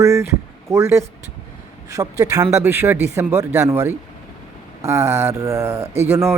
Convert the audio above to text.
Coldest, সবচেয়ে ঠান্ডা বেশি হয় ডিসেম্বর, জানুয়ারি। আর এই জন্য।